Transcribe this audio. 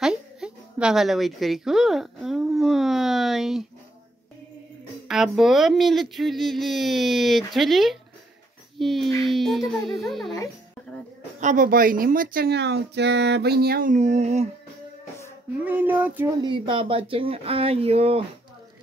है है बाबालाई वेट गरेको। अब मेरो चुलीले छोली, अब बहिनी मसँग आउँछ, बहिनी आउनु। मेरो चोली बाबासँग आयो।